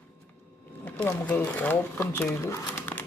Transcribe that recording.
അപ്പോൾ നമുക്ക് ഓപ്പൺ ചെയ്ത്.